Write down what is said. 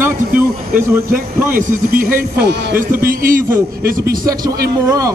Not to do is reject Christ, is to be hateful, is to be evil, is to be sexual immoral.